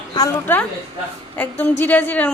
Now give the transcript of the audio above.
আলুটা একদম জিরা জিরার।